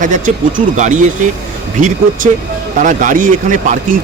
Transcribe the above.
যাচ্ছে প্রচুর গাড়ি এসে ভিড় করছে, তারা গাড়ি এখানে পার্কিং।